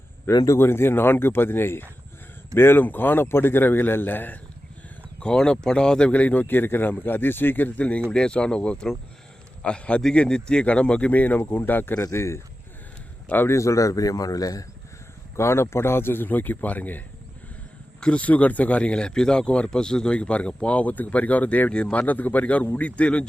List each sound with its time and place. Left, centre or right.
0.3 s speech: left
0.6 s speech: left
5.2 s speech: centre
6.1 s a man's voice: left
12.1 s speech: left
13.2 s a man's voice: left
13.5 s a man's voice: left
15.4 s speech: left
18.0 s a man's voice: left